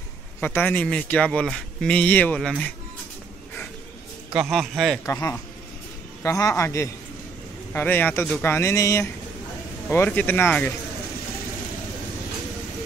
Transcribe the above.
पता ही नहीं मैं क्या बोला, मैं ये बोला मैं। कहाँ है, कहाँ कहाँ आगे? अरे यहाँ तो दुकान ही नहीं है, और कितना आगे?